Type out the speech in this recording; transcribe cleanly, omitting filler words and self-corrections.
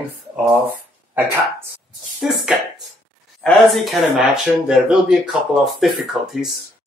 Of a cat. This cat. As you can imagine, there will be a couple of difficulties.